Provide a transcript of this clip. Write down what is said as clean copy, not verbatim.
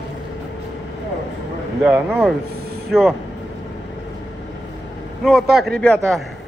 Да, ну все. Ну вот так, ребята.